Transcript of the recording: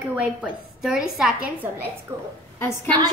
Microwave for 30 seconds, so let's go. As Kenji.